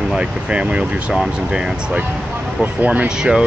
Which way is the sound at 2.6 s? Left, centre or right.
Right.